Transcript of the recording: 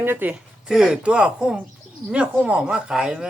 อยู่ติ ซื้อตัวคุ้มเมียคุ้มออกมาขายแหม